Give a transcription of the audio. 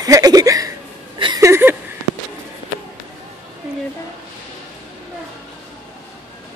You hear that?